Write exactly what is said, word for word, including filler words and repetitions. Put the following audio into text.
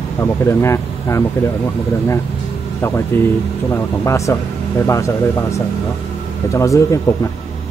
Và một cái đường ngang, à, một cái đường, đúng không? Một cái đường ngang. Dọc này thì chỗ này là khoảng ba sợi, đây ba sợi, đây ba sợi đó, để cho nó giữ cái cục này.